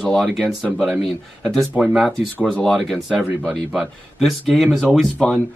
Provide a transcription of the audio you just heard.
A lot against him, but I mean, at this point, Matthews scores a lot against everybody. But this game is always fun.